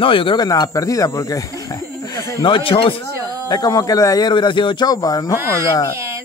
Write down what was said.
No, yo creo que nada perdida porque no shows. Es como que lo de ayer hubiera sido show, ¿no? O sea, bien.